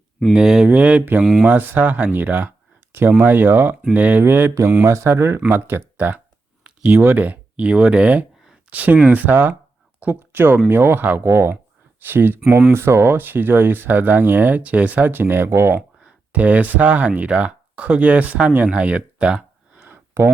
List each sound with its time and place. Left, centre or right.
0.3 s speech: centre
0.7 s speech: centre
1.2 s speech: centre
1.5 s speech: right
6.7 s a sound: centre
7.0 s speech: right
16.0 s speech: centre
18.5 s a sound: centre